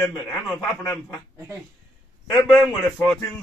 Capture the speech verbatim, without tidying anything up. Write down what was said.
Mere anọ papụna mpa ebe e nwere fourteen.